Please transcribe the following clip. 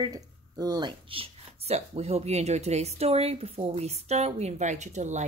Lynch. So we hope you enjoyed today's story. Before we start, we invite you to like.